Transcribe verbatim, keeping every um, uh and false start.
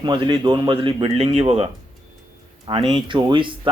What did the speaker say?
मजली, दोन मजली बिल्डिंगी बघा आणि चोवीस.